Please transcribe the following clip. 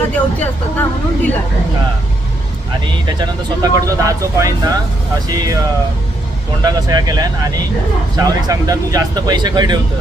देवचे असतात ना, म्हणून दिला. हा, आणि त्याच्यानंतर स्वतःकडचो 10चो कॉईन ना अशी तोंडाक असं ह्या केल्यान आणि श्रावणीक सांगता, तू जास्त पैसे खंय ठेवतं?